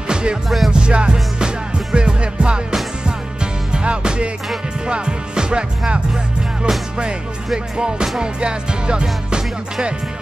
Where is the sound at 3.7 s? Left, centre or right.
Right.